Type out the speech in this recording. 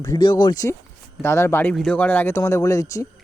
Video করছি। দাদার বাড়ি ভিডিও করার আগে তোমাদের বলে দিচ্ছি।